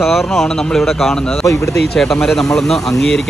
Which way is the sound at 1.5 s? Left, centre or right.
Left.